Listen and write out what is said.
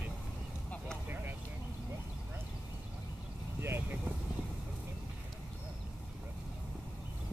Pink hat's name? What? Yeah, pink one. What's his name? Brett.